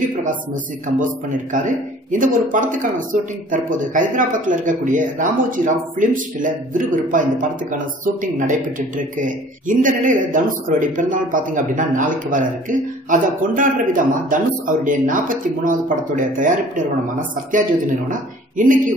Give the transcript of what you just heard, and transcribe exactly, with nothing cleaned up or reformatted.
Prakash music compose பண்ணிருக்காரு. இந்த ஒரு படத்துக்கான ஷூட்டிங் தற்போது ஹைதராபாத்ல இருக்கக்கூடிய ராமோஜி ராவ் பிலிம் சிட்டில விறுவிறுப்பா இந்த படத்துக்கான ஷூட்டிங் நடைபெற்றுட்டு இருக்கு. இந்த நிலையில தனுஷ் அவருடைய பிறந்தநாள் பாத்தீங்க அப்படின்னா நாளைக்கு வர இருக்கு. அதை கொண்டாடுற விதமா தனுஷ் அவருடைய நாற்பத்தி மூணாவது படத்துடைய தயாரிப்பு நிறுவனமான சத்யாஜோதி நிறுவனம் இன்னைக்கு